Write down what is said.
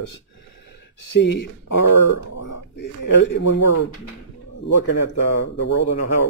See, when we're looking at the world and how it